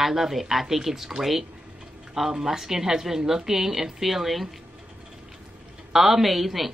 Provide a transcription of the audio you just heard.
I love it. I think it's great. My skin has been looking and feeling amazing.